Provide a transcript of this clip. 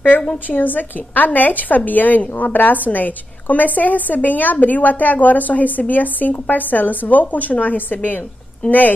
Perguntinhas aqui. A Nete Fabiane, um abraço, Nete. Comecei a receber em abril, até agora só recebi as 5 parcelas. Vou continuar recebendo? Nete,